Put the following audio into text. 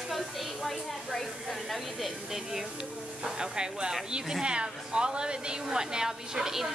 Supposed to eat while you had braces, and I know you didn't, did you? Okay, well, you can have all of it that you want now. Be sure to eat it.